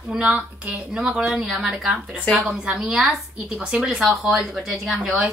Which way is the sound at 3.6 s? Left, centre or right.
Centre.